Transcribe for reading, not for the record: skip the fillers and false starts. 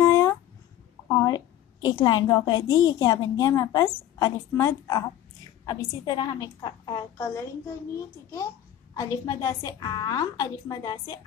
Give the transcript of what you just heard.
आया और एक लाइन ड्रॉ कर दी। ये क्या बन गया हमारे पास? अलिफ मद आ। अब इसी तरह हमें कलरिंग करनी है, ठीक है। अलिफ मदा से आम, अलिफ मदा से।